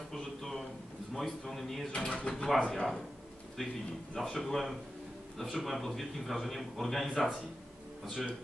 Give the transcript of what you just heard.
Że to z mojej strony nie jest żadna kurtuazja w tej chwili. Zawsze byłem pod wielkim wrażeniem organizacji. Znaczy,